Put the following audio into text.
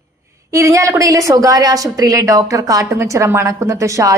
ഇരിഞ്ഞാലക്കുടയിലെ സ്വകാര്യ ആശുപത്രിയിലെ ഡോക്ടർ കാട്ടുങ്ങച്ചിറ മണക്കുന്നത്ത്